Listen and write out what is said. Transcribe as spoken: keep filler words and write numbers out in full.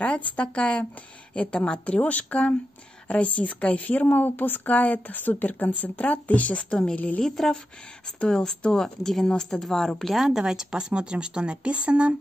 Нравится такая. Это матрешка. Российская фирма выпускает. Суперконцентрат тысяча сто миллилитров. Стоил сто девяносто два рубля. Давайте посмотрим, что написано.